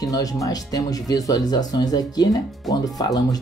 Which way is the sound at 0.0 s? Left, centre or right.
Centre.